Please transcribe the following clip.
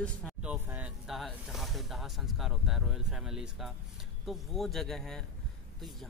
Of है, जहाँ पे दाह संस्कार होता है रॉयल फैमिलीज़ का, तो वो जगह है। तो यहाँ।